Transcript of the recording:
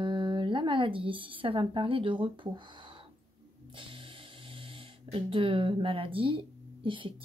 La maladie, ici, ça va me parler de repos. De maladie, effectivement.